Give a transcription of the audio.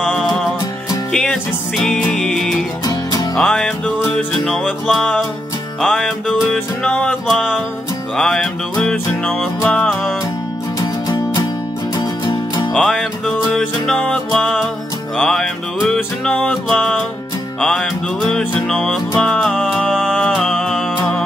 Can't you see? I am delusional with love. I am delusional with love. I am delusional with love. I am delusional with love. I am delusional with love. I am delusional with love.